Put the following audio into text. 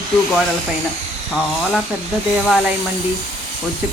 చుట్టూ గోడల పైన చాలా పెద్ద దేవాలయం అండి. వచ్చి.